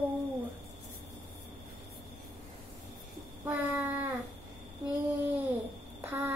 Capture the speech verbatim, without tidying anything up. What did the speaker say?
มา นี พา